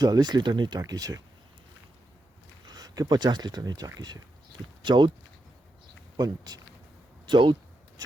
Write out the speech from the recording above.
40 લીટરની ટાંકી છે કે 50 લીટરની ટાંકી છે, 14 5 14.